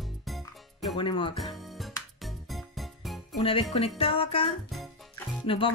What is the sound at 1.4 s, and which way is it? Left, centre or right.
Music, centre.